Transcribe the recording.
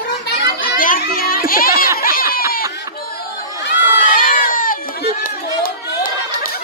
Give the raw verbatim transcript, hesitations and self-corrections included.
Hati-hati ya. Eh.